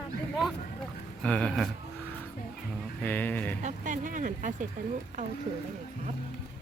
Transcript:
เออ โอเค แล้วแฟนให้อาหารปลาเสร็จแฟนเอาถุงไปไหนครับ